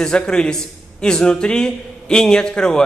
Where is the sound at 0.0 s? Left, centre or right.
Centre.